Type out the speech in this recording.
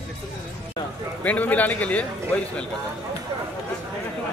Paint में मिलाने के लिए वही स्मेल करता है।